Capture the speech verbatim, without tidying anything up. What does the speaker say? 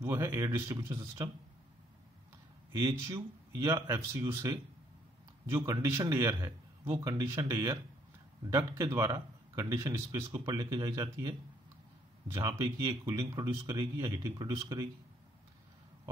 वो है air distribution system. A H U या F C U से जो कंडीशनड एयर है, वो conditioned air duct के द्वारा कंडीशन स्पेस के ऊपर लेके जाई जाती है, जहाँ पे कि ये कूलिंग प्रोड्यूस करेगी या हीटिंग प्रोड्यूस करेगी।